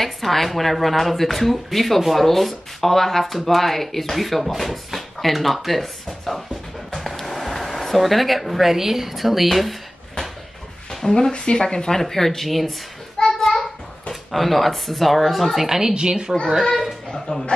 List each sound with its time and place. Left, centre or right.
0.0 s speech: centre
10.9 s speech: centre
13.3 s a sound: centre
14.3 s speech: centre
15.9 s a woman's voice: centre
16.6 s speech: centre
17.3 s a man's voice: left